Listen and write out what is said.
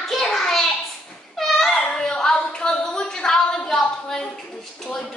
Get it! I will tell the witches all of y'all planning to destroy the